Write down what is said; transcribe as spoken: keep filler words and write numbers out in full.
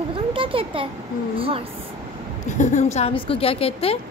बताऊं क्या कहता है? हॉर्स। हम शाम इसको क्या कहते हैं?